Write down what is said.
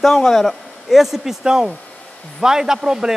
Então, galera, esse pistão vai dar problema.